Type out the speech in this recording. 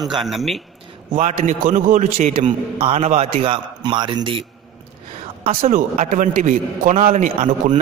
నమ్మి వాటిని కొనుగోలు చేయటం ఆనవాయితీగా మారింది. అసలు అటువంటివి కొనాలని అనుకున్న.